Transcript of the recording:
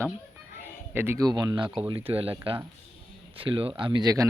এদিকেও বন্যা কবলিত এলাকা ছিল। আমি যেখানে।